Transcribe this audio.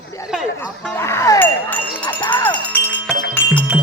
அப்பா.